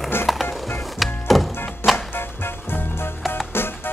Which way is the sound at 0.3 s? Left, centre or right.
Centre.